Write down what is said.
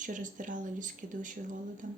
Що роздирала людські душі голодом.